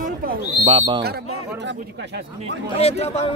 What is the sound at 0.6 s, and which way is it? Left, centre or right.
Speech, right.